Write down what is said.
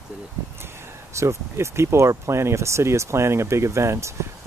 So if people are planning, if a city is planning a big event,